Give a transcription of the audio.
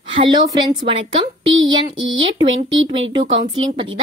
Hello friends, வணக்கம். TNEA 2022 counselling பற்றி.